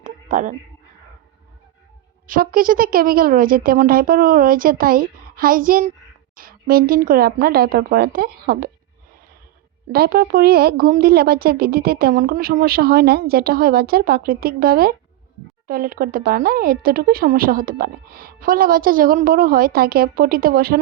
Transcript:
পারেন। সব কিছুতে কেমিক্যাল রয়েছে, তেমন ডাইপারও রয়েছে, তাই হাইজিন মেনটেন করে আপনার ডাইপার পরাতে হবে। ডাইপার পরিয়ে ঘুম দিলে বাচ্চার বৃদ্ধিতে তেমন কোনো সমস্যা হয় না, যেটা হয় বাচ্চার প্রাকৃতিকভাবে টয়লেট করতে পারে না, এতটুকুই সমস্যা হতে পারে। ফলে বাচ্চা যখন বড় হয় তাকে পটিতে বসানো।